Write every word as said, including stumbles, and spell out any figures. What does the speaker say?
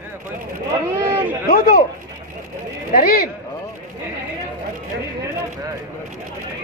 دودو كريم.